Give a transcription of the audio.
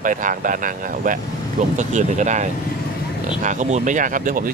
ไปทางดานังแวะลงสักคืนหนึ่งก็ได้ หาข้อมูลไม่ยากครับเดี๋ยวผม